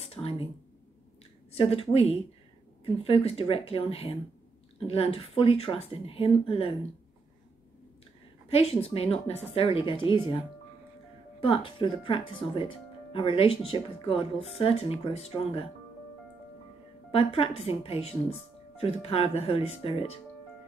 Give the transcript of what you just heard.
Timing, so that we can focus directly on Him and learn to fully trust in Him alone. Patience may not necessarily get easier, but through the practice of it, our relationship with God will certainly grow stronger. By practicing patience through the power of the Holy Spirit,